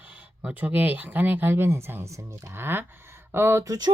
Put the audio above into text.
촉에 약간의 갈변 현상이 있습니다. 두